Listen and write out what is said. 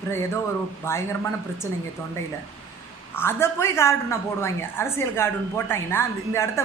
ஏதோ ஒரு பயங்கரமான பிரச்சனைங்க தொண்டையில். அதை போய் கார்ட்டூனாக போடுவாங்க. அரசியல் கார்ட்டூன் போட்டாங்கன்னா இந்த இடத்த.